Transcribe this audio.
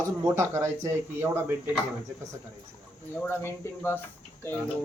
अजून मोठा करायचा आहे की एवढा मेंटेन ठेवायचा आहे, कसं करायचं आहे? एवढा मेंटेन बस काही.